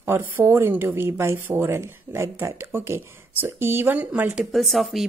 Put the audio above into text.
or 4 into V by 4L, like that. Okay, so even multiples of V